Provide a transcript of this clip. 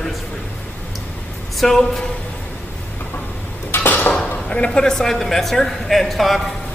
Is free. So I'm going to put aside the Messer and talk.